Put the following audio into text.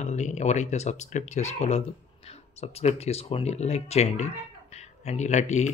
ఎవరైతే subscribe చేసుకోలేదో subscribe చేసుకోండి, like చేయండి. అండ్ ఇలాంటి.